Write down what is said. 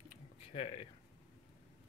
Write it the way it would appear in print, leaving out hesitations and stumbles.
Okay.